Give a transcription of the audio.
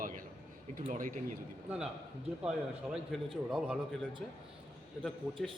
গেল, একটু লড়াইটা নিয়ে যদি বলেন। না না, খুঁজে পাওয়া যায় না, সবাই খেলেছে, ওরাও ভালো খেলেছে। এটা কোচের।